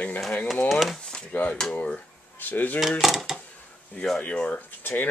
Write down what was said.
Thing to hang them on. You got your scissors. You got your container.